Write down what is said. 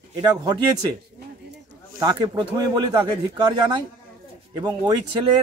এটা ঘটিয়েছে তাকে প্রথমেই বলি, তাকে ধিক্কার জানাই। এবং ওই ছেলের।